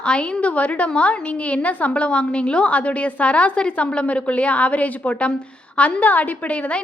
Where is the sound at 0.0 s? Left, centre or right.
Centre.